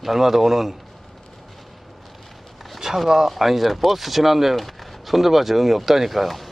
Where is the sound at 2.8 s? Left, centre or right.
Right.